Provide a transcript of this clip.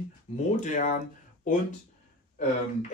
Modern und